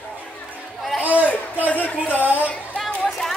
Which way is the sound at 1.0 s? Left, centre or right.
Right.